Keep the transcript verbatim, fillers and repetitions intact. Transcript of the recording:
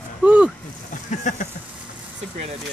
Woo! It's a great idea.